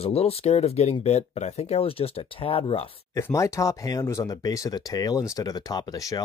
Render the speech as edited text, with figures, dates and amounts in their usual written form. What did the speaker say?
Was a little scared of getting bit, but I think I was just a tad rough. If my top hand was on the base of the tail instead of the top of the shell,